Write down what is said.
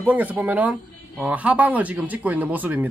봉에서 보면은 하방을 지금 찍고 있는 모습입니다.